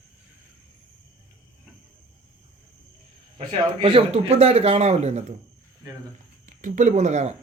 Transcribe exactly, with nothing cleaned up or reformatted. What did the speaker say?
പക്ഷെ അവർക്ക് പക്ഷെ തുപ്പുന്നതായിട്ട് കാണാമല്ലോ ഇതിനകത്ത്. തുപ്പൽ പോകുന്ന കാണാം.